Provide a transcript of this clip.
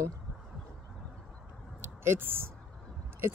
It's